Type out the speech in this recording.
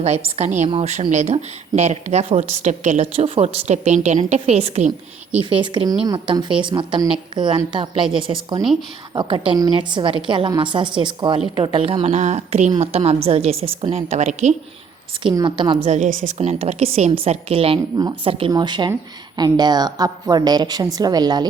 Wipes కానీ ఏం అవసరం లేదు. డైరెక్ట్గా ఫోర్త్ స్టెప్కి వెళ్ళొచ్చు. ఫోర్త్ స్టెప్ ఏంటి అని అంటే ఫేస్ క్రీమ్. ఈ ఫేస్ క్రీమ్ని మొత్తం ఫేస్ మొత్తం నెక్ అంతా అప్లై చేసేసుకొని ఒక 10 మినిట్స్ వరకు అలా మసాజ్ చేసుకోవాలి. టోటల్గా మన క్రీమ్ మొత్తం అబ్జర్వ్ చేసేసుకునేంతవరకు, స్కిన్ మొత్తం observe చేసేసుకునేంతవరకు same circle motion and upward డైరెక్షన్స్లో వెళ్ళాలి.